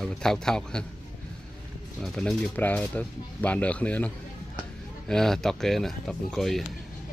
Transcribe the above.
ថោកថោកបាទប៉ុណ្ណឹងយើងប្រើទៅបានដល់គ្នាហ្នឹងតកគេណាតកអង្គុយ។